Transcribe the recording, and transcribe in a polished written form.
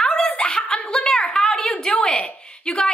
Lamare, how do you do it? You guys,